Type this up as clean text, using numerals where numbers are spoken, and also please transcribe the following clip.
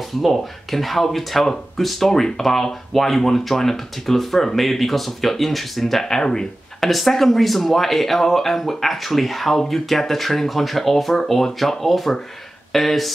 Of law can help you tell a good story about why you want to join a particular firm, maybe because of your interest in that area. And the second reason why a LLM will actually help you get that training contract offer or job offer is